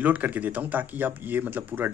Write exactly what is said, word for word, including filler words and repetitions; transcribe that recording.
Load करके देता हूँ ताकि आप ये मतलब पूरा।